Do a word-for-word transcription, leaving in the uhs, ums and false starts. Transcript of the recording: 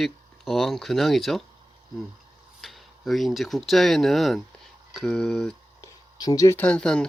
어항 근황이죠. 음. 여기 이제 국자에는 그 중질탄산.